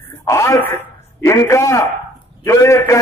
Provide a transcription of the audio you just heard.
आज इनका जो ये।